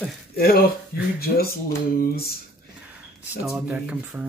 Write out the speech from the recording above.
Ew, you just lose. Stall deck confirmed.